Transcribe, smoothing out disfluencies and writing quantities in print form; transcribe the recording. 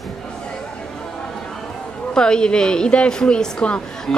Poi le idee fluiscono.